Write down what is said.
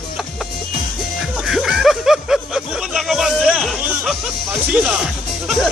두 번 나가면 안 돼. 반칙이다.